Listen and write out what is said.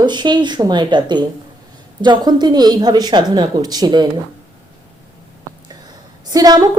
সেই সময়টাতে যখন তিনি এইভাবে সাধনা করছিলেন। শ্রীরামকৃষ্ণ।